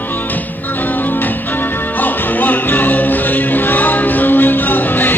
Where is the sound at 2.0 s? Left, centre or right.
Left.